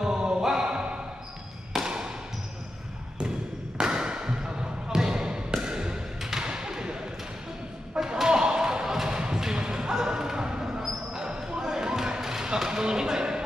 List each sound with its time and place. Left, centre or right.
0.0 s music: centre
0.7 s basketball bounce: right
1.7 s a sound: centre
3.8 s basketball bounce: right
8.0 s basketball bounce: centre